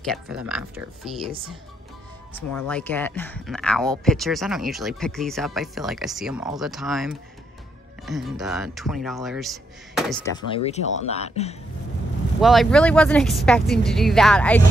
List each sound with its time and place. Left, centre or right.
0.0 s speech: centre
2.7 s speech: centre
10.5 s speech: centre
12.4 s speech: centre